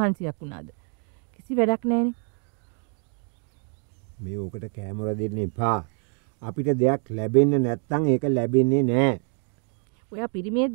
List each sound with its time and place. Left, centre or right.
0.0 s speech: centre
4.2 s speech: centre
10.0 s speech: centre